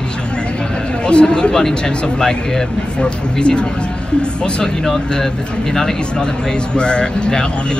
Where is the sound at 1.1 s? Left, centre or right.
Left.